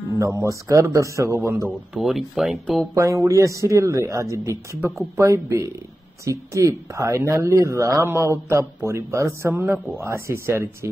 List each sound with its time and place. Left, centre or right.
0.2 s speech: right
2.0 s speech: centre
2.9 s speech: right